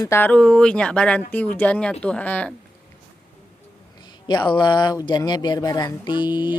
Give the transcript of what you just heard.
Taruih nyak baranti hujannya Tuhan. Ya Allah, hujannya biar baranti.